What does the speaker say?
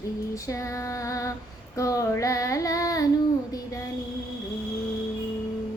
Shrisha ಕೊಳಲನೂದಿದನಿಂದು.